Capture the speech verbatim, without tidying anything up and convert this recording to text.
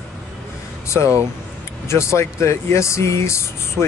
So just like the E S C switch.